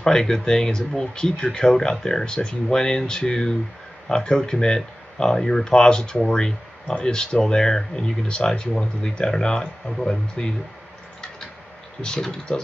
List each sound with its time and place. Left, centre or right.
0.0 s speech: centre
12.0 s speech: centre